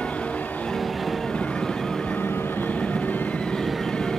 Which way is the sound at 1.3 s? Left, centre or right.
Left.